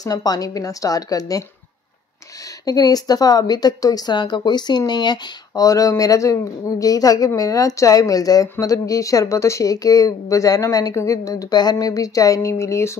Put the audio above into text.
ना पानी पीना स्टार्ट कर दें। लेकिन इस दफ़ा अभी तक तो इस तरह का कोई सीन नहीं है। और मेरा तो यही था कि मेरे ना चाय मिल जाए, मतलब ये शरबत और शेक के बजाय ना मैंने, क्योंकि दोपहर में भी चाय नहीं मिली।